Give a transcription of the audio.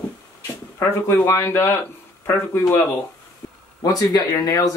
Perfectly lined up, perfectly level. Once you've got your nails